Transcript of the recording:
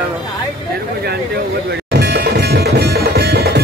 मेरे को जानते हो बहुत बढ़िया।